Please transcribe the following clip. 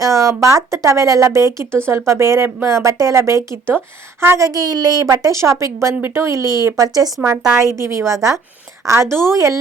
Baat towel ಎಲ್ಲ ಬೇಕಿತ್ತು, ಸ್ವಲ್ಪ ಬೇರೆ ಬಟ್ಟೆ ಎಲ್ಲ ಬೇಕಿತ್ತು. ಹಾಗಾಗಿ ಇಲ್ಲಿ ಬಟ್ಟೆ ಶಾಪಿಗೆ ಬಂದುಬಿಟ್ಟು ಇಲ್ಲಿ ಪರ್ಚೇಸ್ ಮಾಡ್ತಾ ಇದ್ದೀವಿ ಇವಾಗ. ಅದು.